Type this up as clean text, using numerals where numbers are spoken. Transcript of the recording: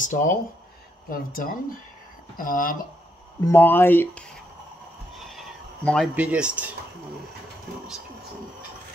Style that I've done. My biggest,